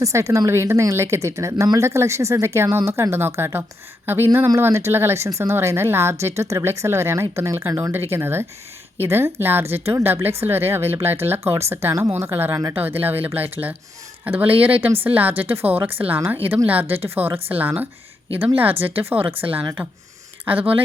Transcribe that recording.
ആയിട്ട് നമ്മൾ വീണ്ടും നിങ്ങളിലേക്ക് എത്തിയിട്ടുണ്ട്. നമ്മളുടെ കളക്ഷൻസ് എന്തൊക്കെയാണെന്ന് ഒന്ന് കണ്ടു നോക്കാം കേട്ടോ. അപ്പോൾ ഇന്ന് നമ്മൾ വന്നിട്ടുള്ള കളക്ഷൻസ് എന്ന് പറയുന്നത് large to XXL വരെയാണ് ഇപ്പോൾ നിങ്ങൾ കണ്ടുകൊണ്ടിരിക്കുന്നത്. ഇത് large to XXL വരെ അവൈലബിൾ ആയിട്ടുള്ള കോഡ് സെറ്റാണ്. മൂന്ന് കളറാണ് കേട്ടോ ഇതിൽ അവൈലബിൾ ആയിട്ടുള്ളത്. അതുപോലെ ഈ ഒരു items large to 4XL ആണ്. ഇതും large to 4XL ആണ്. ഇതും large to 4XL ആണ് കേട്ടോ. അതുപോലെ.